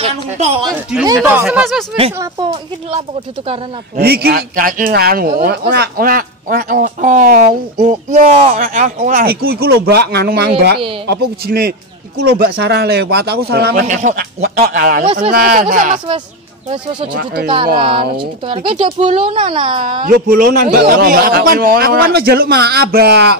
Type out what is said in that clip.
Anu tok, Mas, Mas, Mas, lapo? Iki lapo kok ditukaran lapo? Iki Saiki anu ora oh ora. Iku lho, Mbak, nganu mang, Mbak. Piye? Apa jenenge? Iku lho, Mbak Sarah lewat, aku salaman. Wes esuk tak Wes, wes, wes, Mas, wes. Wes, wes, aja ditukaran, aja ditukaran. Kowe ndek bolonan ah. Yo bolonan, Mbak, tapi aku kan wis njaluk maaf, Mbak.